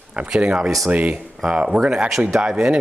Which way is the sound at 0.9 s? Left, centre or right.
Right.